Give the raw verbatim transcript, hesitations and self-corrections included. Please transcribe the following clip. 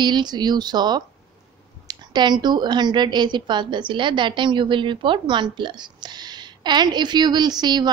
Fields you saw ten to hundred acid fast bacilli, that time you will report one plus. And if you will see